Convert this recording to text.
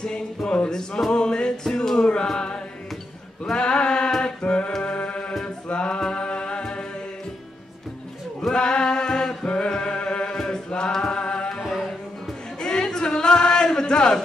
For this moment to arrive. Blackbird fly, blackbird fly into the light of a dark.